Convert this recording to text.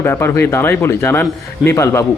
ব্যাপার হয়ে দাঁড়ায় বলে জানান নেপালবাবু।